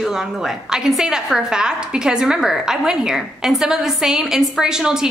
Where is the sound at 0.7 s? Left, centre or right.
Centre.